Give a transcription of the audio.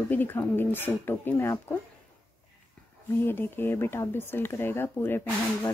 भी दिखाऊंगी इन सूटों की मैं आपको। ये देखिए, ये भी टाबी सिल्क रहेगा, पूरे पे हैंड वर्क।